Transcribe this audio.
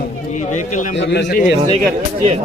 ఈ vehicle నెంబర్లన్నీ SI గారికి ఇచ్చి.